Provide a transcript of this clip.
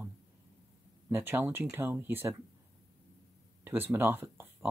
In a challenging tone, he said to his munafiq